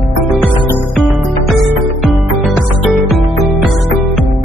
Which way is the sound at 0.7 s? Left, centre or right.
Centre.